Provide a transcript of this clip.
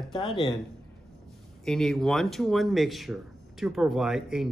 At that end in a 1-to-1 mixture to provide a